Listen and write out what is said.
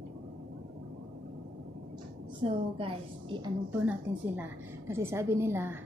So guys, i-ano po natin sila. Kasi sabi nila,